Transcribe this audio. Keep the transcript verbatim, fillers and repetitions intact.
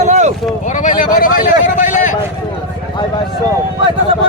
বড় বাইলে, বড় বাইলে, বড় বাইলে। আয় বাইশশো।